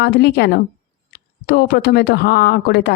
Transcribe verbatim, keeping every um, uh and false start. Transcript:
কাঁদলি কেন? তো ও প্রথমে তো হাঁ করে।